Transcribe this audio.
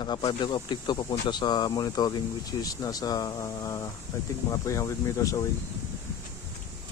Naka fiber optic to papunta sa monitoring, which is nasa I think mga 300 meters away.